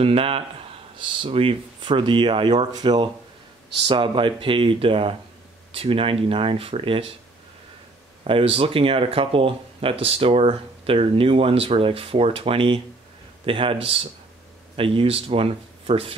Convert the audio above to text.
And that, so for the Yorkville sub, I paid $2.99 for it. I was looking at a couple at the store. Their new ones were like $4.20. They had a used one for